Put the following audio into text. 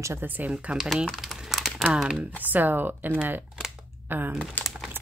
Of the same company. So in the